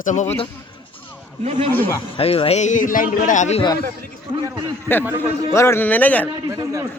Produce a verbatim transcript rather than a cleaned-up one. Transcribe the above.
সম্ভবত হাবিবা, এই লাইন করে হাবিবা বরাবর ম্যানেজার।